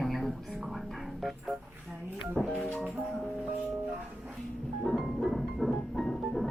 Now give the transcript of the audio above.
영향은 없을 것 같아요.